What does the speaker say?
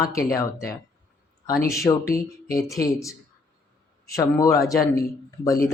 केल्या होत्या आणि शेवटी येथेच शंभूराजांनी बलिदान.